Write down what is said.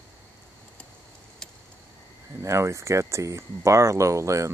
And now we've got the Barlow lens.